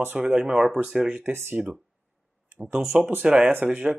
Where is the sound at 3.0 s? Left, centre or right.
Right.